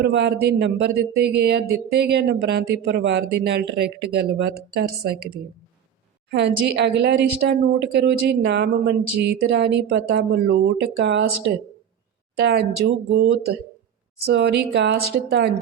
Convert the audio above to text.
پریوار دے نمبر دتے گئے آ، دتے گئے نمبراں تے پریوار دے نال ڈائریکٹ گل بات کر سکدے ہو۔ ہاں جی، اگلا رشتہ نوٹ کرو جی۔ نام منجیت رانی، پتہ ملوٹ، کاسٹ دھانجو، گوت، سوری، کاسٹ دھانجو۔